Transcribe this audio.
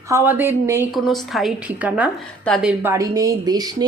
হাওয়াদের নেই কোনো স্থায়ী ঠিকানা, তাদের বাড়ি নেই, দেশ নেই।